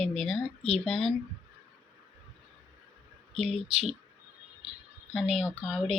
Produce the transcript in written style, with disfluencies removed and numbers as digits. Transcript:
చెందిన ఇవాన్ ఇలిచి అనే ఒక ఆవిడ.